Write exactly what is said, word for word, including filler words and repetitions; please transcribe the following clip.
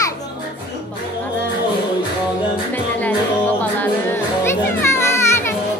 Babaları, nənələri, babaları. Bütün babaları.